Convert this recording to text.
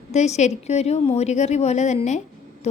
ഇത് ശരിക്കും ഒരു മോരുകറി പോലെ തന്നെ.